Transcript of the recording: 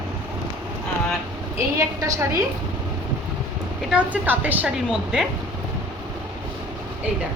আর এই একটা শাড়ি, এটা হচ্ছে তাঁতের শাড়ির মধ্যে। এই দেখো।